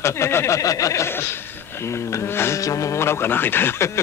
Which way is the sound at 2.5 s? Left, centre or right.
Left.